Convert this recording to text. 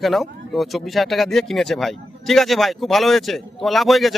নাও। তো 24,000 টাকা দিয়ে কিনেছে ভাই। ঠিক আছে ভাই, খুব ভালো হয়েছে, তোমার লাভ হয়ে গেছে।